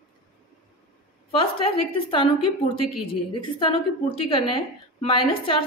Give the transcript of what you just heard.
First है रिक्त स्थानों की पूर्ति कीजिए। रिक्त स्थानों की पूर्ति करना है। -4।